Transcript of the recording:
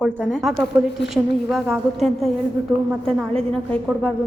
ಕೊಳ್ತಾನೆ. ಆಗ ಪೊಲಿಟಿಷಿಯನ್ ಇವಾಗ ಆಗುತ್ತೆ ಅಂತ ಹೇಳ್ಬಿಟ್ಟು ಮತ್ತೆ ನಾಳೆ ದಿನ ಕೈ ಕೊಡಬಾರ್ದು.